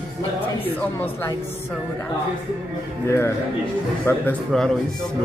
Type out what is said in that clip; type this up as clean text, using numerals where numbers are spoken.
It tastes almost like soda. Yeah, but Desperado is.